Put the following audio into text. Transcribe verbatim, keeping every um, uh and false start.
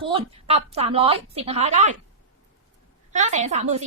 คูณกับ สามร้อยสิบ นะคะ ได้ ห้าแสนสามหมื่น